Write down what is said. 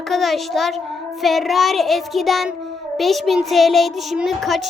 Arkadaşlar, Ferrari eskiden 5000 TL'ydi, şimdi kaç?